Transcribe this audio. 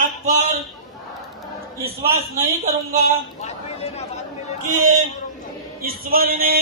पर विश्वास नहीं करूंगा कि ईश्वर ने।